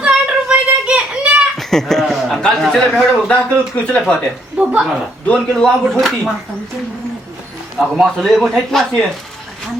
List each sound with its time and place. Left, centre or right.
0.1 s child singing: centre
1.5 s chuckle: centre
2.4 s a man's voice: centre
3.0 s speech: centre
4.5 s a woman's voice: centre
5.3 s a man's voice: centre
6.0 s a man's voice: centre
7.8 s a man's voice: centre